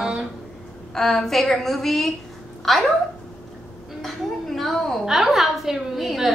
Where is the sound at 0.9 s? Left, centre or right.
Centre.